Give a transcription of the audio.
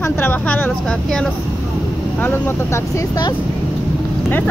Trabajar aquí a los mototaxistas. Esta